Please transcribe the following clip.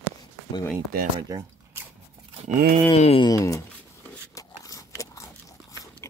We're gonna eat that right there. Mmm.